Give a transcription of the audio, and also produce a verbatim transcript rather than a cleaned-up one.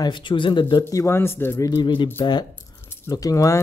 I've chosen the dirty ones, the really really bad looking ones.